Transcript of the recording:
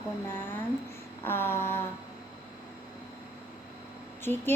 Ako ng chicken.